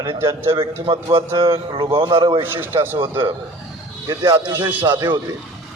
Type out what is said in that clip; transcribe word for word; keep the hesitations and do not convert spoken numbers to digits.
आणि त्यांच्या व्यक्तिमत्वाचं लुभावणारं वैशिष्ट्य असं होतं की ते अतिशय साधे होते.